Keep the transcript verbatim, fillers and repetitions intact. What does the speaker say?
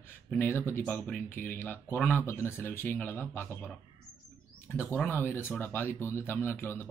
பின்ன எதை பற்றி பார்க்க போகிறீங்கன்னு கேட்குறீங்களா? கொரோனா பற்றின சில விஷயங்களை தான் பார்க்க போகிறோம். இந்த கொரோனா வைரஸோட பாதிப்பு வந்து தமிழ்நாட்டில் வந்து.